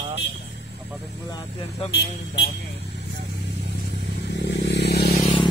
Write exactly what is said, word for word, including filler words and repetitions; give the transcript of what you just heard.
Kapatid mo lahat yan, Sam, eh. Ang dami, oh.